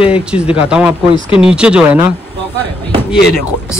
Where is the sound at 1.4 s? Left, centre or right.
Centre.